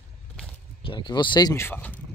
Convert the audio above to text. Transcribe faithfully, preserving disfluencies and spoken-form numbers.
Quero que vocês me falem.